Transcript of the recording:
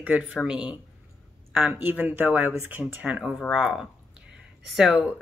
Good for me, even though I was content overall. So